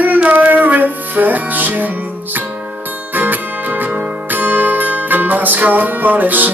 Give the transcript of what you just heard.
No reflections. The mask of polishing.